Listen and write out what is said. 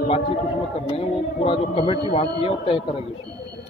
बातचीत उसमें कर रहे हैं, वो पूरा जो कमेटी वहाँ की है वो तय करेगी उसमें।